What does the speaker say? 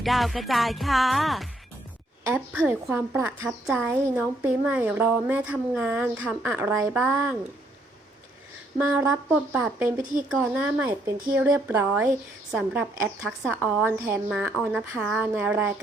ดาวกระจายค่ะ แอฟเผยความประทับใจน้องปีใหม่รอแม่ทำงานทำอะไรบ้าง มารับบทบาทเป็นพิธีกรหน้าใหม่เป็นที่เรียบร้อยสำหรับแอฟทักษอรแทนม้าอรนภาในราย